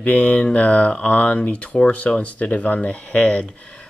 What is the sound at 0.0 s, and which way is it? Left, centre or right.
Speech, left.